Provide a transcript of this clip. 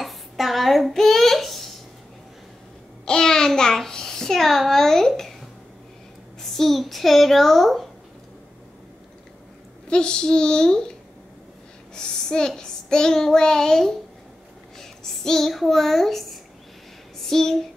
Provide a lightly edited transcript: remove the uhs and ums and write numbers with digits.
A starfish and a shark, sea turtle, fishy, stingray, seahorse, sea.